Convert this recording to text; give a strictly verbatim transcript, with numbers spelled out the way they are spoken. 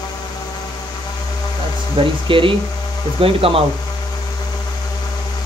That's very scary. It's going to come out.